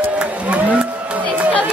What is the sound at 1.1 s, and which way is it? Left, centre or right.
Music, right.